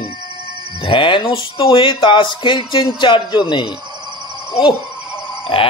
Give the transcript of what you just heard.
ধ্যানস্থ হয়ে তাস খেলছেন চারজনে। ওহ,